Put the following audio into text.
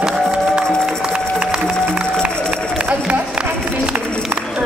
A Dutch tactician.